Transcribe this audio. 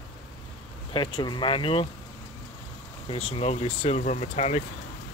Petrol manual, finished in lovely silver metallic.